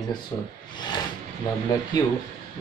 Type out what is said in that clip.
Minus 1 lambda cube.